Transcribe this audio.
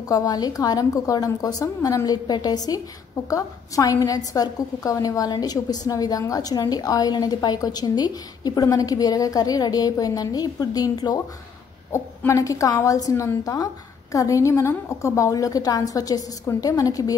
Cook అవ్వాలి. కారం cook అవ్వడం కోసం మనం లిడ్ పెట్టేసి ఒక 5 మినిట్స్ వరకు కుక్ అవ్వనివ్వాలండి. చూపిస్తున్న విధంగా చూడండి, ఆయిల్ అనేది పైకి వచ్చింది. ఇప్పుడు మనకి బీరకాయ కర్రీ రెడీ అయిపోయిందండి. ఇప్పుడు దీంట్లో మనకి కావాల్సినంత కర్రీని మనం ఒక బౌల్లోకి ట్రాన్స్ఫర్ చేసేసుకుంటే మనకి.